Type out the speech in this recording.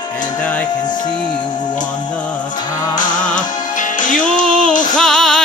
And I can see you on the top. You.